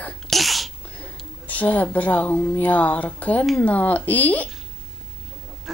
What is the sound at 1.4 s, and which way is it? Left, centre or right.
Speech, left.